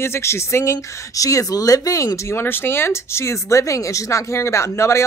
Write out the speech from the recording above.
Music, she's singing, she is living. Do you understand? She is living and she's not caring about nobody.